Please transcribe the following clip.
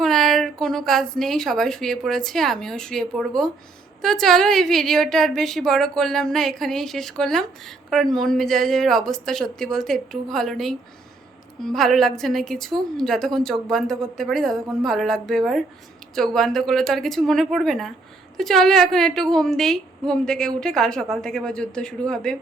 এখন আর কোনো কাজ নেই, সবাই শুয়ে পড়েছে, আমিও শুয়ে পড়বো। তো চলো এই ভিডিওটা আর বেশি বড় করলাম না, এখানেই শেষ করলাম, কারণ মন মেজাজের অবস্থা সত্যি বলতে একটু ভালো নেই, ভালো লাগছে না কিছু। যতক্ষণ চোখ বন্ধ করতে পারি ততক্ষণ ভালো লাগবে, এবার চোখ বন্ধ করলে তো আর কিছু মনে পড়বে না। তো চলো এখন একটু ঘুম দিই, ঘুম থেকে উঠে কাল সকাল থেকে আবার যুদ্ধ শুরু হবে।